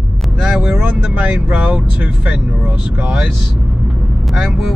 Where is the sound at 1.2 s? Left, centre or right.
Centre.